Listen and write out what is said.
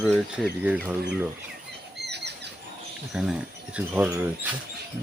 রয়েছে এদিকের ঘরগুলো, এখানে কিছু ঘর রয়েছে।